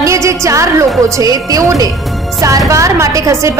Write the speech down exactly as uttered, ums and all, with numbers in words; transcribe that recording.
અન્ય જે ચાર લોકો છે તેઓને સારવાર માટે ખસેડવા.